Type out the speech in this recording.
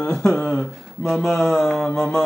Mama, mama.